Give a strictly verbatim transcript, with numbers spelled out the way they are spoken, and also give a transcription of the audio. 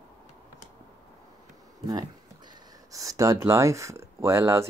No. Stud Life, what allows